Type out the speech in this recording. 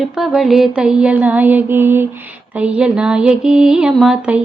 இருப்பவளே தையல் நாயகி, தையல் நாயகி அம்மா.